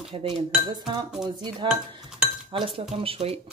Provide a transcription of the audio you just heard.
هذيا نهرسها ونزيدها على سلطة مشوية.